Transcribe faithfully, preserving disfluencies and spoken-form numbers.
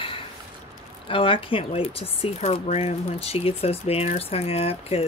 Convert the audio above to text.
Oh, I can't wait to see her room when she gets those banners hung up, 'cause